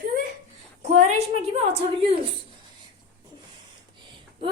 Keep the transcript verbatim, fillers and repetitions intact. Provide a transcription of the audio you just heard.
Ve Quaresma gibi atabiliyoruz.